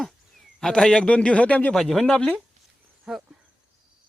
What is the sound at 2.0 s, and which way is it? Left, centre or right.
Speech, centre.